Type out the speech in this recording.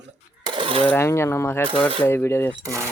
రవీంద్ర అన్న మా సైడ్ చూడట్లేదు, వీడియో చేస్తున్నాను.